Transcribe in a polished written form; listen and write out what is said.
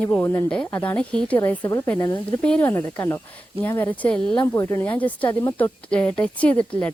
പോകുന്നുണ്ട്. അതാണ് heat erasable pen എന്നതിന് പേര് വന്നത്. കണ്ടോ, ഞാൻ വരച്ച എല്ലാം പോയിട്ടുണ്ട്. ഞാൻ ജസ്റ്റ് ആദ്യമേ ടച്ച് ചെയ്തിട്ടില്ല.